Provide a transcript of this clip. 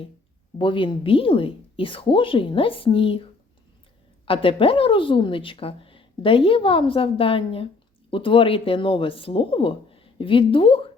Бо він білий і схожий на сніг. А тепер розумничка дає вам завдання утворити нове слово від двох.